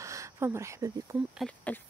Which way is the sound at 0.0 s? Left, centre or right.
Right.